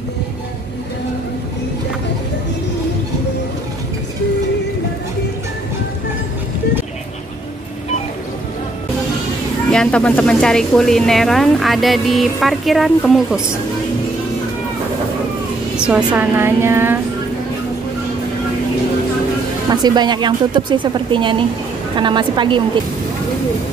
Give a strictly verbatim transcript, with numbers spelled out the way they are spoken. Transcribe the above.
Yang teman-teman cari kulineran ada di parkiran Kemukus. Suasananya masih banyak yang tutup sih sepertinya nih, karena masih pagi mungkin.